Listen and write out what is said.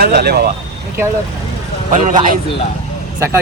झाले बाबा. पण सकाळी.